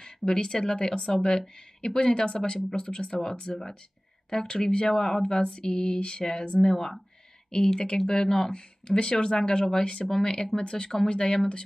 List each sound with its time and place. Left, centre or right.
0.0 s speech: left
3.5 s speech: centre
4.5 s speech: left
4.9 s speech: centre
5.2 s speech: left